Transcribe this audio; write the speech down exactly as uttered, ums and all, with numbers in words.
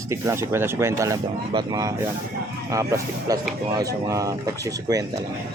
Plastic lang, fifty fifty lang to. But mga, ayan, mga plastic plastic to mga guys, mga tag fifty lang.